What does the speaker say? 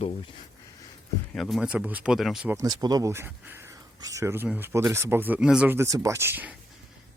Я думаю, це б господарям собак не сподобалося. Просто я розумію, господарі собак не завжди це бачать.